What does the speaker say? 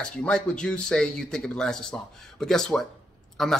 Ask you, Mike, would you say you think it would last this long? But guess what? I'm not.